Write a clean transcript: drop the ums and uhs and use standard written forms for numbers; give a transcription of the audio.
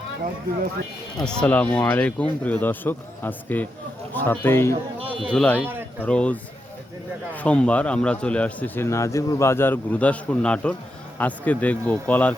আসসালামু আলাইকুম প্রিয় দর্শক, আজকে 7ই জুলাই রোজ সোমবার আমরা চলে আসছি সেই নাজিরপুর বাজার, গুরুদাসপুর, নাটোর। আজকে দেখব কলার।